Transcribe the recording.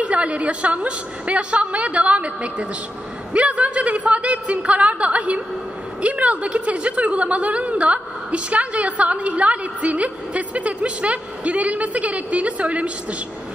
İhlalleri yaşanmış ve yaşanmaya devam etmektedir. Biraz önce de ifade ettiğim kararda AİHM, İmralı'daki tecrit uygulamalarının da işkence yasağını ihlal ettiğini tespit etmiş ve giderilmesi gerektiğini söylemiştir.